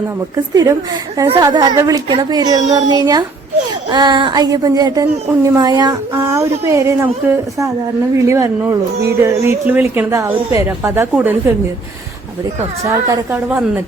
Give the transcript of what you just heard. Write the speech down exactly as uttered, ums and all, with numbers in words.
നമുക്ക് സ്ഥിരം ആ, സാധാരണ വിളിക്കണ പേരുകളെന്ന് പറഞ്ഞു കഴിഞ്ഞാൽ അയ്യപ്പൻ ചേട്ടൻ, ഉണ്ണിമായ, ആ ഒരു പേര് നമുക്ക് സാധാരണ വിളി വരണുള്ളൂ. വീട് വീട്ടിൽ വിളിക്കണത് ആ ഒരു പേര്. അപ്പം അതാ കൂടുതൽ ഫെമിലിയർ. അവർ കുറച്ച് ആൾക്കാരൊക്കെ അവിടെ വന്നിട്ട്.